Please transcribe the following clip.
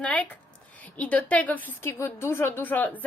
I do tego wszystkiego dużo, dużo.